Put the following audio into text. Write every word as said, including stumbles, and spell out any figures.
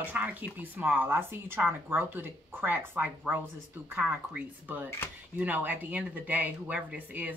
Trying to keep you small. I see you trying to grow through the cracks like roses through concretes, but you know, at the end of the day, whoever this is,